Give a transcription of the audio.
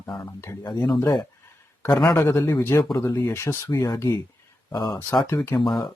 ಮಾತನಾಡೋಣ ಅಂತ ಹೇಳಿ. ಅದೇನು ಅಂದ್ರೆ, ಕರ್ನಾಟಕದಲ್ಲಿ ವಿಜಯಪುರದಲ್ಲಿ ಯಶಸ್ವಿಯಾಗಿ ಸಾತ್ವಿಕ್ ಎಂಬ